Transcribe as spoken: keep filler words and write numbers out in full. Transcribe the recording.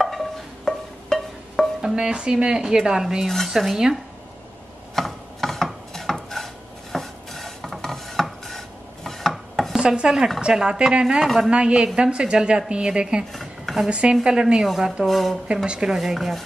अब मैं इसी में ये डाल रही हूँ सेवइयाँ। मुसलसल हट चलाते रहना है, वरना ये एकदम से जल जाती हैं। ये देखें, अगर सेम कलर नहीं होगा तो फिर मुश्किल हो जाएगी आपको।